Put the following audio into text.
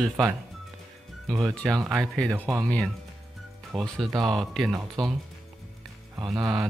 示范如何将 iPad 的画面投射到电脑中。好，那。